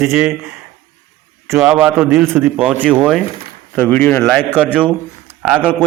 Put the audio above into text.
છે. જો આ વાતો દિલ સુધી પહોંચી હોય તો વિડીયોને લાઈક કરજો. આગળ કોઈ.